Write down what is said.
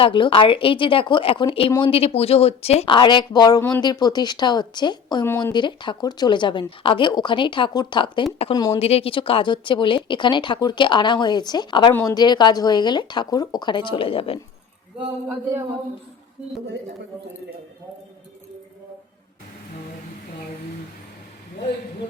লাগলো। আর এই যে দেখো, এখন এই মন্দিরে পুজো হচ্ছে, আর এক বড় মন্দির প্রতিষ্ঠা হচ্ছে, ওই মন্দিরে ঠাকুর চলে যাবেন। আগে ওখানেই ঠাকুর থাকতেন, এখন মন্দিরের কিছু কাজ হচ্ছে বলে এখানে ঠাকুরকে আনা হয়েছে। আবার মন্দিরের কাজ হয়ে গেলে ঠাকুর ওখানে চলে যাবেন।